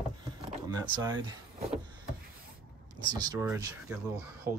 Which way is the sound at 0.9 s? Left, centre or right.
Centre.